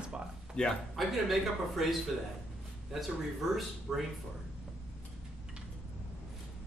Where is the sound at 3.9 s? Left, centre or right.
Centre.